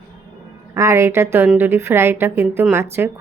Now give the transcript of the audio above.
আর এটা তন্দুরি ফ্রাইটা কিন্তু মাছের।